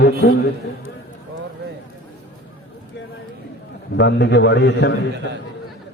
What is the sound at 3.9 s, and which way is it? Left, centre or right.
A man's voice, left.